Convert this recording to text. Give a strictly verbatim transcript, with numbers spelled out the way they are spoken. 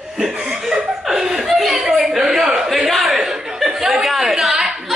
There we go. They got it. They got it. Not.